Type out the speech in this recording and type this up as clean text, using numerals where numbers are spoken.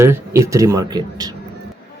Iftari market.